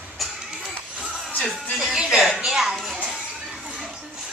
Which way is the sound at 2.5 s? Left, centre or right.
Centre.